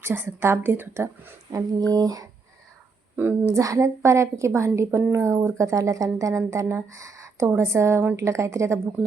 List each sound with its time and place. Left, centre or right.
0.0 s a woman's voice: right
1.5 s speech: right
3.5 s speech: right